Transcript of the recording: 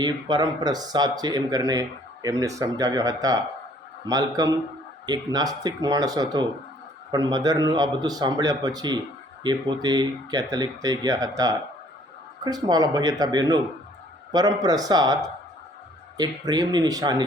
એ પરમ પ્રસાદ છે એમ કરીને એમને સમજાવ્યા હતા. માલકમ એક નાસ્તિક માણસ હતો, પણ મધરનું આ બધું સાંભળ્યા પછી એ પોતે કેથલિક થઈ ગયા હતા. ખ્રિસ્તમાં ભાઈ તથા બહેનો, પરમ પ્રસાદ એક પ્રેમની નિશાની.